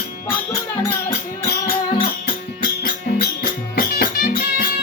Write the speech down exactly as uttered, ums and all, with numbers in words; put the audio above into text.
பங்குடன் அழைத்து வா.